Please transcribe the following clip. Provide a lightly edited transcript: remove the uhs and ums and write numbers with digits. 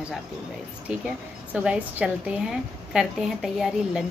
चाहती हूँ गाइस, ठीक है। सो गाइस चलते हैं, करते हैं तैयारी लंच।